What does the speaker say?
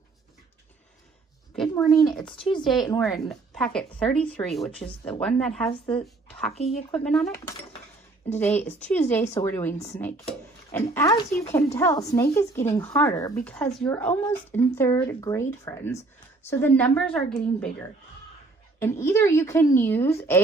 Good morning, it's Tuesday and we're in packet 33, which is the one that has the talkie equipment on it. And today is Tuesday, so we're doing snake. And as you can tell, snake is getting harder because you're almost in third grade, friends. So the numbers are getting bigger. And either you can use a